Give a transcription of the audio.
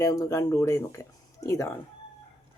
ഒന്ന് കണ്ടൂടെ എന്നൊക്കെ. ഇതാണ്.